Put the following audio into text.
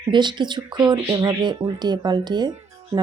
বেশ কিছুক্ষণ এভাবে উল্টিয়ে পাল্টিয়ে।